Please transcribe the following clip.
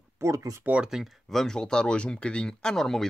Porto Sporting. Vamos voltar hoje um bocadinho à normalidade.